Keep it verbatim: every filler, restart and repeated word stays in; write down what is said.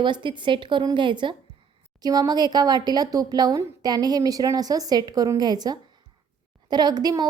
व्यवस्थित सेट करून घ्यायचं किंवा मग एका वाटीला तूप लावून त्याने हे मिश्रण असं सेट करून घ्यायचं. तर अगदी मऊ.